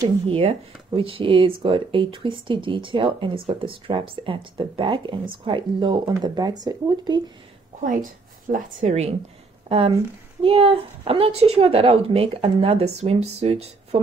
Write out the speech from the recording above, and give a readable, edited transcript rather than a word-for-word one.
Here, which is got a twisty detail, and it's got the straps at the back, and it's quite low on the back, so it would be quite flattering. Yeah, I'm not too sure that I would make another swimsuit for